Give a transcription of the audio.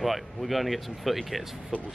Right, we're going to get some footy kits for football.